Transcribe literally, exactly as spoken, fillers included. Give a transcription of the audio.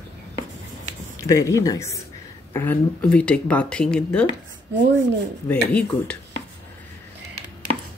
Very nice. And we take bathing in the morning. Very good.